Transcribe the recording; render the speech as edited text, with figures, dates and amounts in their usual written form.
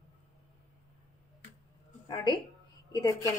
ನೋಡಿ, ಇದಕ್ಕೆ.